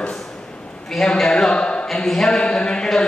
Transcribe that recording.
We have developed and we have implemented a